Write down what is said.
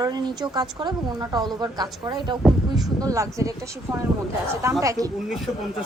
নিচেও কাজ করা এবং ওড়নাটা অল ওভার কাজ করা। এটাও খুবই সুন্দর লাক্সারি একটা শিফনের মধ্যে আছে। দামটা কি? 1950।